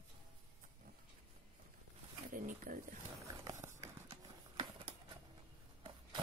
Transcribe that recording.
अरे निकल जा।